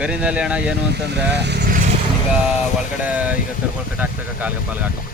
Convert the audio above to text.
ಕರಿನಲ್ಲಿ ಅಣ್ಣ ಏನು ಅಂತಂದ್ರೆ ಈಗ ಒಳಗಡೆ ಈಗ ಕರ್ಗಳು ಕಟ್ಟಾಕ್ದಾಗ ಕಾಲ್ಗೆ ಪಾಲ್ಗೆ ಹಾಕೊಂಡ್ಬಿಡ್ತಾರೆ.